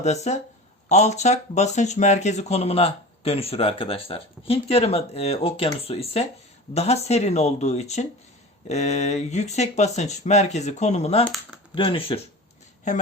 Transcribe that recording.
Yarımadası alçak basınç merkezi konumuna dönüşür arkadaşlar. Hint Yarım Okyanusu ise daha serin olduğu için yüksek basınç merkezi konumuna dönüşür. Hemen.